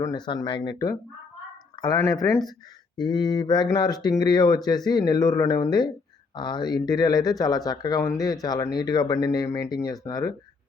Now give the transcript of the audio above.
Nissan magnet. అలానే friends, ఈ వ్యాగనార్ స్టింగ్రియో వచ్చేసి నెల్లూరులోనే ఉంది. ఇంటీరియర్ అయితే చాలా చక్కగా ఉంది. చాలా నీట్గా బండిని మెయింటైన్ చేస్తున్నారు.